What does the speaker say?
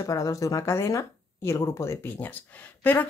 Separados de una cadena y el grupo de piñas. Pero